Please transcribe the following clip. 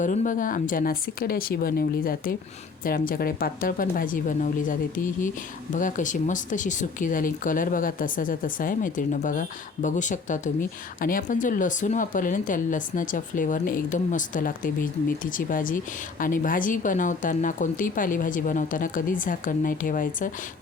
करून बघा. आमच्या नाशिककडे अशी बनवली जाते. तर आमच्याकडे पातळ पण भाजी बनवली जाते. ती ही बघा कशी मस्त अशी सुकी झाली. कलर बघा तसाचा तसा आहे मैत्रिणी, बघा बघू शकता तुम्ही. आणि आपण जो लसूण वापरले ना, त्या लसणाच्या फ्लेवरने एकदम मस्त लागते मेथीची भाजी. आणि भाजी बनवताना, कोणतीही पालेभाजी बनवताना कधीच झाकण नाही ठेवायचं.